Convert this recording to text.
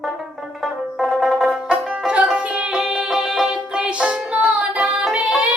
সখী কৃষ্ণ নামে।